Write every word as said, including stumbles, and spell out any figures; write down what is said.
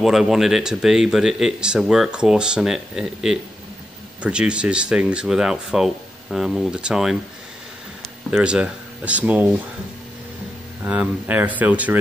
What I wanted it to be, but it, it's a workhorse and it, it, it produces things without fault um, all the time. There is a, a small um, air filter.